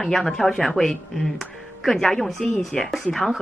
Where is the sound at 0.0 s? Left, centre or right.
Centre.